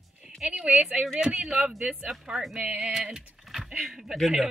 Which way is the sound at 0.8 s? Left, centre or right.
Centre.